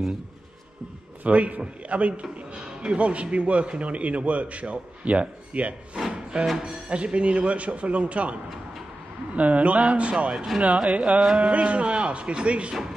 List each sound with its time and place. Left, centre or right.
1.2 s a man's voice: right
5.9 s music: centre
6.6 s a man's voice: centre
10.3 s speech: centre
10.6 s a man's voice: right